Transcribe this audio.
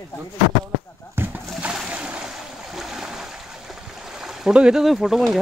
Photo घेतो तुम्ही, photo पण घ्या.